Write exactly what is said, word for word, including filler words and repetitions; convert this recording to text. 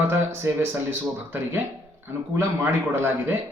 ಸೇವೆ ಸಲ್ಲಿಸುವ ಭಕ್ತರಿಗೆ ಅನುಕೂಲ ಮಾಡಿಕೊಡಲಾಗಿದೆ.